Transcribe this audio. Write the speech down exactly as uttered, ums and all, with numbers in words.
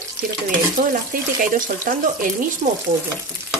Quiero que veáis todo el aceite que ha ido soltando el mismo pollo.